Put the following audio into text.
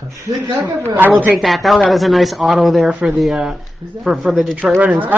I will take that though. That is a nice auto there for the Detroit Red Wings. All